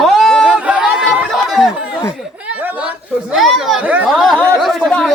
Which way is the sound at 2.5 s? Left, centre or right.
Centre.